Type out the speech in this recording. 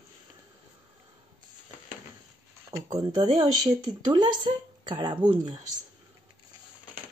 O conto de hoxe titúlase Carabuñas.